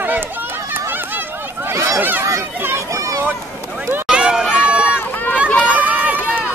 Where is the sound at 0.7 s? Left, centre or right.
Right.